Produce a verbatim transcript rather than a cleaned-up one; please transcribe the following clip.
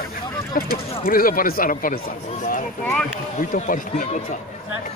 Pure to padesát na padesát. Buď to padne, nebo co.